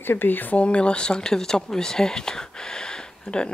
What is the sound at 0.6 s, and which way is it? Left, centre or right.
Speech, left.